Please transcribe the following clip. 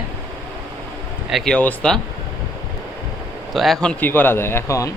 একই অবস্থা। তো এখন কি করা যায়? এখন